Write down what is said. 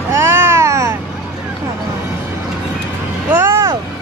Ah! Come on. Whoa!